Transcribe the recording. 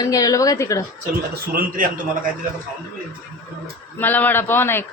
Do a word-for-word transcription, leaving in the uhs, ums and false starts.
गेलेलो बघा तिकडं. चल, मी आता सुरण तरी आणतो, मला काहीतरी आता खाऊन दे. मला वडापाव नाही.